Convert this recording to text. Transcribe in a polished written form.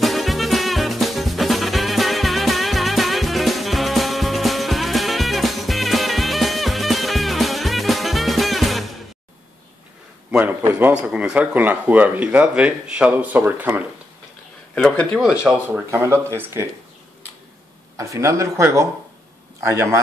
Bueno, pues vamos a comenzar con la jugabilidad de Shadows over Camelot. El objetivo de Shadows over Camelot es que al final del juego haya más